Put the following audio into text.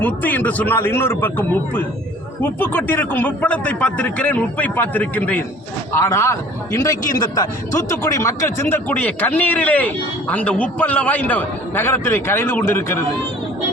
முத்து என்று சொன்னால் இன்னொரு பக்கம் உப்பு. உப்பு கொட்டிருக்கும் உப்பளத்தை பார்த்திருக்கிறேன், உப்பை பார்த்திருக்கின்றேன். ஆனால் இன்றைக்கு இந்த தூத்துக்குடி மக்கள் சிந்தக்கூடிய கண்ணீரிலே அந்த உப்பல்லவா இந்த நகரத்திலே கரைந்து கொண்டிருக்கிறது.